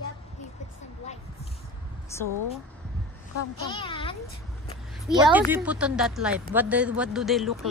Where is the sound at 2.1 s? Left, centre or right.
Centre.